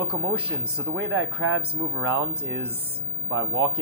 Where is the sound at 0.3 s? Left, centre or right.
Centre.